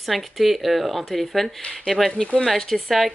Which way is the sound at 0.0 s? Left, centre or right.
Centre.